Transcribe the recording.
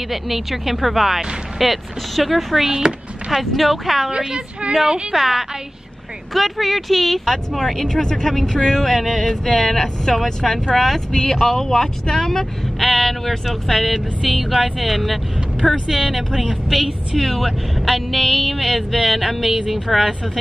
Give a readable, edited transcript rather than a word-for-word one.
That nature can provide. It's sugar-free, has no calories, no fat, ice cream. Good for your teeth. Lots more intros are coming through, and it has been so much fun for us. We all watch them, and we're so excited to see you guys in person, and putting a face to a name has been amazing for us. So